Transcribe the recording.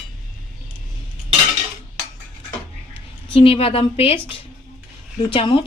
চিনে বাদাম পেস্ট 2 চামচ।